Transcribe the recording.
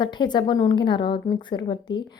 ठेचा बनवून घेणार आहोत मिक्सरवरती.